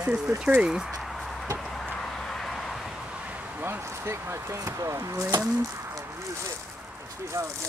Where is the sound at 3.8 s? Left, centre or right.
Right.